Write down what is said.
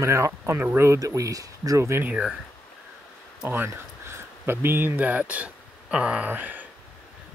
Out on the road that we drove in here on, but being that